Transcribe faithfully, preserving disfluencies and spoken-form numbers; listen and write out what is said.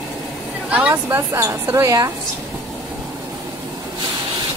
Awas basah, seru ya.